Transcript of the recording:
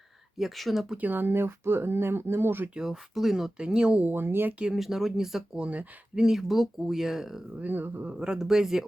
Якщо на Путіна не можуть вплинути ні ООН, ніякі міжнародні закони, він їх блокує, він в Радбезі.